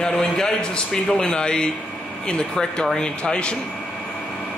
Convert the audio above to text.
Now to engage the spindle in the correct orientation,